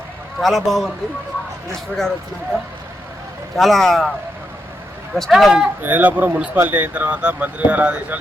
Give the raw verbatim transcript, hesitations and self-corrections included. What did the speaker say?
చాలా బాగుంది. మినిస్టర్ గారు వచ్చినాక చాలా బెస్ట్గా ఉంది. ఏదులాపురం మున్సిపాలిటీ అయిన తర్వాత మంత్రి గారి ఆదేశాలు.